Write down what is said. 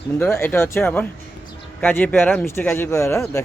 বন্ধুরা, এটা হচ্ছে আবার কাজি পেয়ারা, মিষ্টি কাজি পেয়ারা।